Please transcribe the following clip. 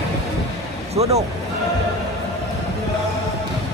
Số độ.